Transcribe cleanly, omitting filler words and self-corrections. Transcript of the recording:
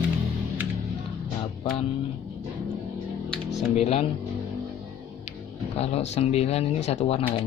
8, 9. Kalau 9 ini satu warna kayaknya.